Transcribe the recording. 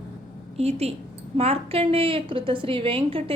ఇతి మార్కండేయ కృత శ్రీ.